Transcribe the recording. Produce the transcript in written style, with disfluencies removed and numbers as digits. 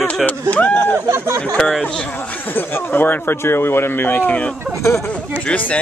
Leadership and courage. If it weren't for Drew, we wouldn't be making it. Drew.